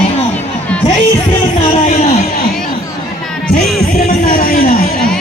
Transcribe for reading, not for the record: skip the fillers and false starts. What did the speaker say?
Jai Srimannarayana, Jai Srimannarayana.